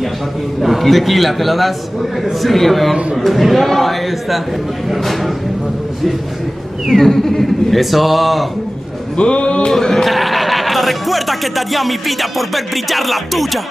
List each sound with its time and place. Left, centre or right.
0.6 s speech: centre
6.9 s speech: centre
9.1 s music: left
9.7 s bleat: centre
10.0 s speech: centre